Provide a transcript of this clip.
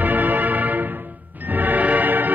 (no speech)